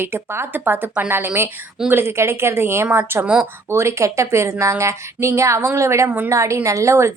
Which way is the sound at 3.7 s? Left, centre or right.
Right.